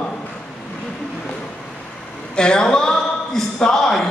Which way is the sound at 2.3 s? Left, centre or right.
Centre.